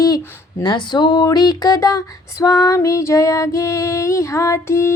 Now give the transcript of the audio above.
न सोडी कदा स्वामी जया घेई हाती.